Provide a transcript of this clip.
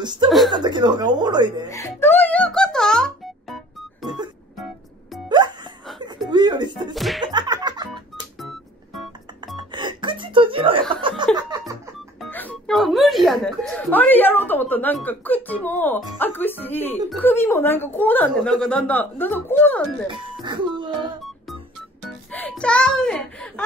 下向いた時の方がおもろいね。どういうこと？上より下下。口閉じろよ。あ、無理やねん。あれやろうと思ったらなんか口も開くし、首もなんかこうなんねん。なんかだんだん、だんだんこうなんねん。怖っ。ちゃうねん。